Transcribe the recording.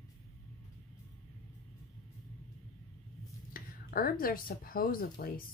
Herbs are supposedly